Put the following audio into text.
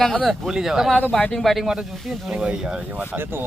ભૂલી જવાય. તમારે તો બાઇટિંગ બાઇટિંગ માટે જોતી ને થોડી. હવે યાર, એ વાત સાચી. એ તો.